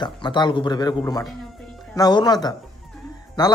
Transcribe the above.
தான் மற்ற ஆள் கூப்பிட்ற பேரை கூப்பிட மாட்டேன். நான் ஒரு நாள் தான். நல்லா.